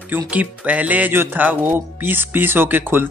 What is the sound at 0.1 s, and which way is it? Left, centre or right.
A man's voice, centre.